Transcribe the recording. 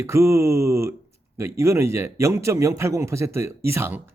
이거는 이제 0.080% 이상.